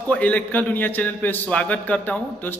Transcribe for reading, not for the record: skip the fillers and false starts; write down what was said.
आपको इलेक्ट्रिकल दुनिया चैनल पे स्वागत करता हूं। दोस्तों।